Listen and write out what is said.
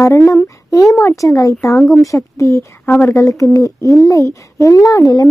காரணம், ஏமாற்றங்களை தாங்கும் சக்தி அவர்களுக்கு இல்லை. எல்லா நிலைமை.